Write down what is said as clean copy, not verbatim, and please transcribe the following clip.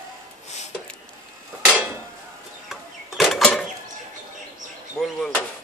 बोल बोल बोल।